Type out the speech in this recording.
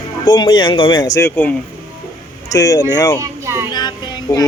กลุ่มอีหยังก่อนแม่ ชื่อกลุ่ม ชื่ออันนี้เฮา กลุ่ม